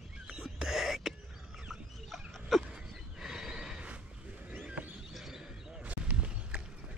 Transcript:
What the heck?